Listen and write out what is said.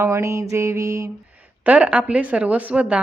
जेवी. तर आपले सर्वस्व.